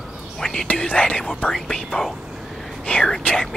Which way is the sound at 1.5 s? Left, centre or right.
Centre.